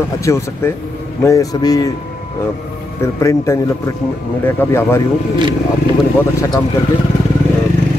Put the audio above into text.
अच्छे हो सकते हैं। मैं सभी print and electronic media का भी आभारी हूँ कि आप लोगों ने बहुत अच्छा काम करके।